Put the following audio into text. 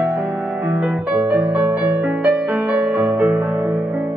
(no speech)